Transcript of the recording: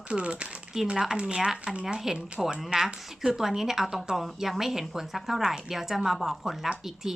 คือกินแล้วอันเนี้ยเห็นผลนะ คือตัวนี้เนี่ยเอาตรงๆ ยังไม่เห็นผลสักเท่าไหร่ เดี๋ยวจะมาบอกผลลัพธ์อีกที